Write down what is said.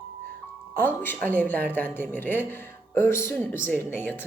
Almış alevlerden demiri, örsün üzerine yatırmış.